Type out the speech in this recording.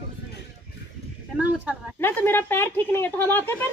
इतना उछल रहा है। ना तो मेरा पैर ठीक नहीं है तो हम आपके पैर।